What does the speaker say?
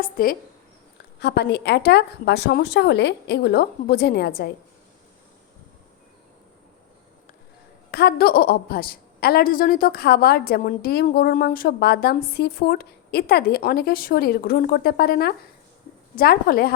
আস্তে হাঁপানি অ্যাটাক বা সমস্যা হলে এগুলো বুঝে নেওয়া যায়। খাদ্য ও অভ্যাস। অ্যালার্জিজনিত খাবার যেমন ডিম, গরুর মাংস, বাদাম, সি ফুড ইত্যাদি অনেকের শরীর গ্রহণ করতে পারে না, যার ফলে।